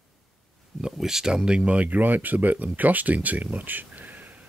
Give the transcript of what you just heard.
Notwithstanding my gripes about them costing too much.